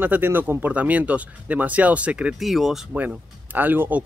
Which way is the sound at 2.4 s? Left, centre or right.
Centre.